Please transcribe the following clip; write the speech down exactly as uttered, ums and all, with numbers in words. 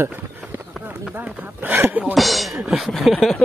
ก็มีบ้างครับโมด้วย